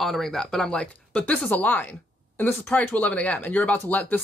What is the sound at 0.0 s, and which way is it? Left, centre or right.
Speech, centre.